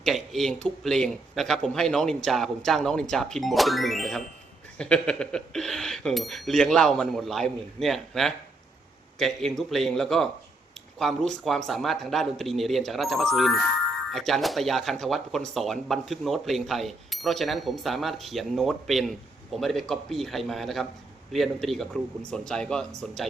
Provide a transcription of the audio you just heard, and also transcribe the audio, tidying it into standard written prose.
แกะเองทุกเพลงนะครับ ผมให้น้องนินจา ผมจ้างน้องนินจาพิมพ์หมดเป็นหมื่นนะครับ เลี้ยงเหล้ามันหมดหลายหมื่นเนี่ยนะ แกะเองทุกเพลงแล้วก็ ความรู้ความสามารถทางด้านดนตรีเนี่ยเรียนจากราชภัฏสุรินทร์อาจารย์นัตยาคันธวัฒน์เป็นคนสอนบันทึกโน้ตเพลงไทย เพราะฉะนั้นผมสามารถเขียนโน้ตเป็น ผมไม่ได้ไปก๊อปปี้ใครมานะครับ เรียนดนตรีกับครูขุนสนใจก็สนใจ